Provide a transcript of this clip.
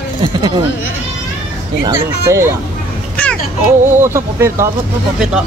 Cái nào luôn phê à? Ô, sao bỏ bê đó, sao bỏ bê đó.